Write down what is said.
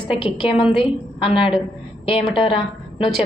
కిక్కేముంది అన్నాడు. ఏమిటోరా నువ్వు.